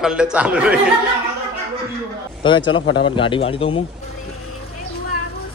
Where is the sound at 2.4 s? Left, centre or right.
Centre.